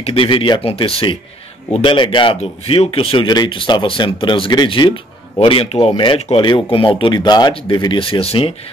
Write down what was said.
Que deveria acontecer? O delegado viu que o seu direito estava sendo transgredido, orientou ao médico, olha, eu como autoridade, deveria ser assim,